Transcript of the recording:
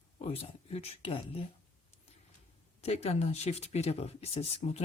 O yüzden 3 geldi. Tekrardan Shift 1 yapıp istatistik moduna.